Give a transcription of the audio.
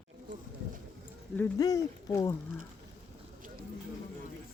Людей повно.